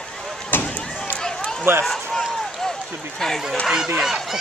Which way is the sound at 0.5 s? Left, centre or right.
Left.